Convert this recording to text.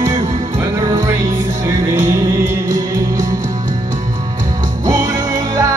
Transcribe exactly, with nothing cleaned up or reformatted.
When the rain set in. Would